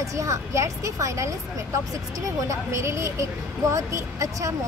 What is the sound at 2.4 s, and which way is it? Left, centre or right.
A woman's voice, right.